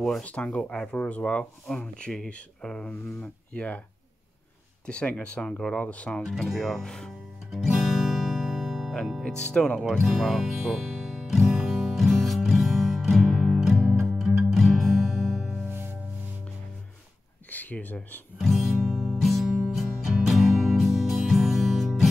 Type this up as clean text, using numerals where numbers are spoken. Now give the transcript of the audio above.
Worst angle ever as well. Oh jeez. Yeah. This ain't gonna sound good. All the sound's gonna be off. And it's still not working well, but excuse us.